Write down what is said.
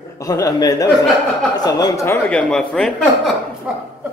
Oh no, man, that's a long time ago, my friend.